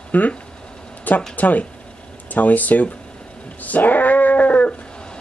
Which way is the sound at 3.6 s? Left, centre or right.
Left.